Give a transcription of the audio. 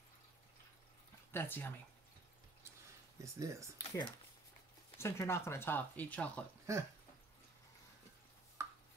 That's yummy. Yes, it is. Here. Since you're not going to talk, eat chocolate.